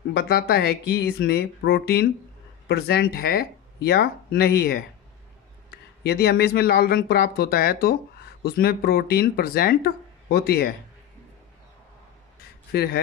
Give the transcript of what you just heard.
बताता है कि इसमें प्रोटीन प्रेजेंट है या नहीं है। यदि हमें इसमें लाल रंग प्राप्त होता है तो उसमें प्रोटीन प्रेजेंट होती है। फिर है।